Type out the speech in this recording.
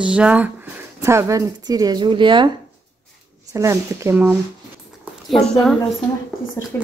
تعبان كتير يا جوليا، سلامتك يا ماما. تفضلي لو سمحتي صرفي.